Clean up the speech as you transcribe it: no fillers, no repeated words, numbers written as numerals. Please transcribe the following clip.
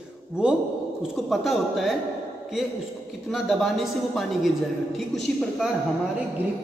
वो उसको पता होता है कि उसको कितना दबाने से वो पानी गिर जाएगा। ठीक उसी प्रकार हमारे ग्रिप।